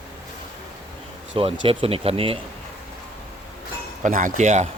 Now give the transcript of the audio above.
ส่วนเชฟโซนิกคันนี้ ปัญหาเกียร์